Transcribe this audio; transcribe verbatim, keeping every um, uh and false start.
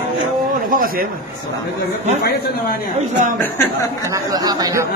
โอ้หลวงพ่อเกษม มีไฟชนะมาเนี่ย อิสลาม ชนะด้วยห้าไปครับ